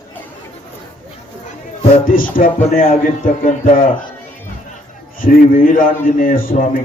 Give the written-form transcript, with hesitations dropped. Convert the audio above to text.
ಪ್ರತಿಷ್ಠಾಪನೆ ಆಗಿರ್ತಕ್ಕಂಥ ಶ್ರೀ ವೀರಾಂಜನೇಯ ಸ್ವಾಮಿ.